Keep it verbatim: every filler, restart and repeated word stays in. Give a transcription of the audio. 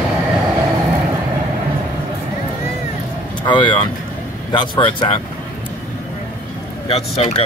Oh yeah, that's where it's at. That's so good.